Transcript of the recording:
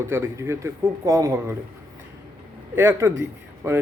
বলতে গেলে কিছু ক্ষেত্রে খুব কম হবে বলে। এ একটা দিক মানে।